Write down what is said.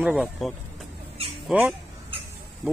Bak, bot. Bot.